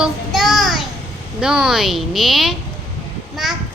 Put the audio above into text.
દહીં. દહીં ને?